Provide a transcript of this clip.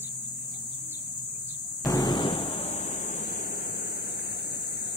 (no speech)